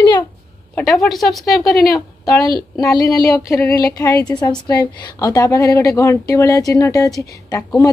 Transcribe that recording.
ନିଅ, ଫଟାଫଟ ସବସ୍କ୍ରାଇବ୍ କରିନିଅ। ତଳେ ନାଲି ନାଲି ଅକ୍ଷରରେ ଲେଖା ହେଇଛି ସବସ୍କ୍ରାଇବ୍, ଆଉ ତା ପାଖରେ ଗୋଟେ ଘଣ୍ଟି ଭଳିଆ ଚିହ୍ନଟେ ଅଛି, ତାକୁ।